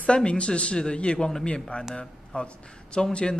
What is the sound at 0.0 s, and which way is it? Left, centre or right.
Speech, left.